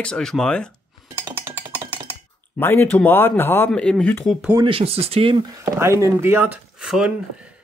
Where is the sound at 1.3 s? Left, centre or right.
Right.